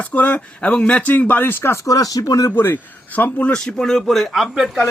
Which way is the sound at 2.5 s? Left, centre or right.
Left.